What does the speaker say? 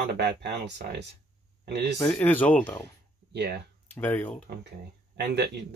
Not a bad panel size. And it is... But it is old, though. Yeah. Very old. Okay. And